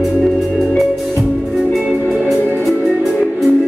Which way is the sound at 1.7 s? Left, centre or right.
Centre.